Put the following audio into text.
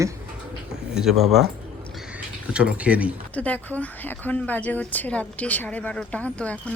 এই যে বাবা, তো চলো খেয়ে নিই। তো দেখো এখন বাজে হচ্ছে রাত্রি 12:30। তো এখন